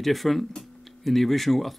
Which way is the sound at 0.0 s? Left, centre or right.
Centre.